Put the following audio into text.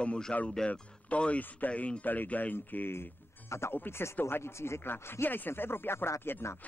Tomu žaludek, to jste inteligenti. A ta opice s tou hadicí řekla, já jsem v Evropě akorát jedna.